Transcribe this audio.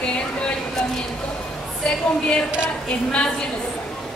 Que este ayuntamiento se convierta en más bienestar.